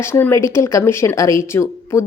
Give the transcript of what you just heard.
National medical commission അറിയിച്ചു.